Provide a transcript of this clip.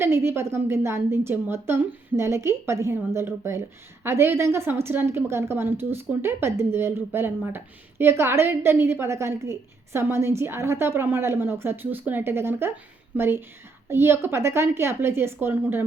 నిధి పథకం కింద అందించే మొత్తం నెలకి 1500 రూపాయలు. అదేవిధంగా సంవత్సరానికి కనుక మనం చూసుకుంటే 18,000 రూపాయలు అనమాట. ఈ యొక్క ఆడబిడ్డ నిధి పథకానికి సంబంధించి అర్హతా ప్రమాణాలు మనం ఒకసారి చూసుకున్నట్టయితే కనుక, మరి ఈ యొక్క పథకానికి అప్లై చేసుకోవాలనుకుంటున్న.